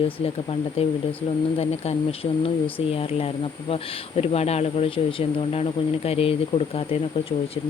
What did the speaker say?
വീഡിയോസിലൊക്കെ, പണ്ടത്തെ വീഡിയോസിലൊന്നും തന്നെ കൺമഷിയൊന്നും യൂസ് ചെയ്യാറില്ലായിരുന്നു. അപ്പോൾ ഒരുപാട് ആളുകൾ ചോദിച്ചു, എന്തുകൊണ്ടാണ് കുഞ്ഞിന് കരി എഴുതി കൊടുക്കാത്തതെന്നൊക്കെ ചോദിച്ചിരുന്നു.